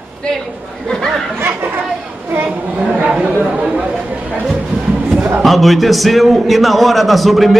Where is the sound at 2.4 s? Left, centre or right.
Right.